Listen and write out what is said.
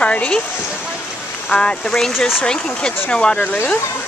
Party at the Rangers Rink in Kitchener-Waterloo.